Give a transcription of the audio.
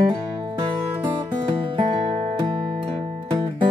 (no speech)